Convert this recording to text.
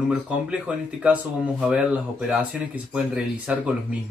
Números complejos. En este caso vamos a ver las operaciones que se pueden realizar con los mismos.